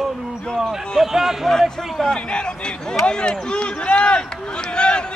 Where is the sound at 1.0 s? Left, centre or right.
Centre.